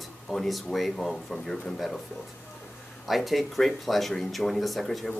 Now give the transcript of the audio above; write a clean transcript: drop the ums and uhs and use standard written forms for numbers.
on his way home from European battlefield. I take great pleasure in joining the Secretary of